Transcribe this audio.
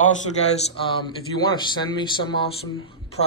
Also, guys, if you want to send me some awesome